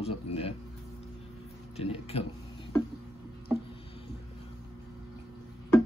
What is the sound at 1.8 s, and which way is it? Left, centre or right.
Speech, centre.